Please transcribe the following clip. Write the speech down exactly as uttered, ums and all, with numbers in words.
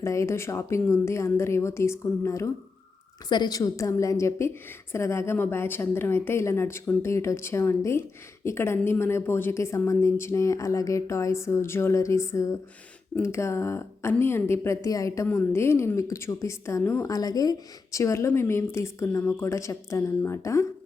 ఇక్కడ ఏదో షాపింగ్ ఉంది, అందరూ ఏవో తీసుకుంటున్నారు, సరే చూద్దాంలే అని చెప్పి సరదాగా మా బ్యాచ్ అందరం అయితే ఇలా నడుచుకుంటూ ఇటు వచ్చామండి. ఇక్కడ అన్నీ మన పూజకి సంబంధించినవి, అలాగే టాయ్స్, జ్యువెలరీస్, ఇంకా అన్నీ అండి, ప్రతి ఐటమ్ ఉంది. నేను మీకు చూపిస్తాను. అలాగే చివరిలో మేము ఏం తీసుకున్నామో కూడా చెప్తానన్నమాట.